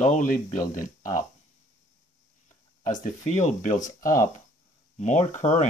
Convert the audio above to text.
Slowly building up. As the field builds up, more current.